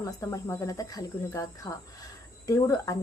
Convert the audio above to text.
సమస్త మహిమ ఘనత కలుగును గాక. దేవుడు.